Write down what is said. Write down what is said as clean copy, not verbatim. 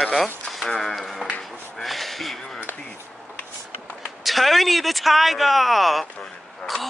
Tiger. What's his name? T, remember T. Tony the Tiger. Tony the Tiger.